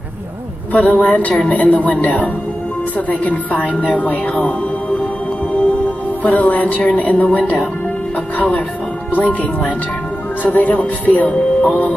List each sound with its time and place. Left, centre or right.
0.7 s speech: left
3.6 s speech: right
4.0 s speech: left
6.2 s speech: left
9.2 s speech: left